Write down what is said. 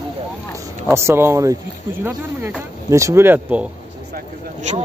Assalomu alaykum. Necha bo'lyapti bu?